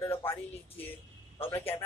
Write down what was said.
पानी लीजिए, अपना कैमरा।